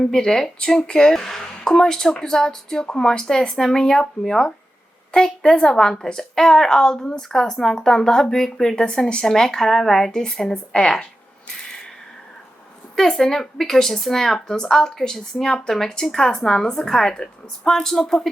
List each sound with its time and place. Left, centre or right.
0.0 s speech: centre
13.0 s speech: centre